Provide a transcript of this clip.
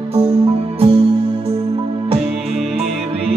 Liri.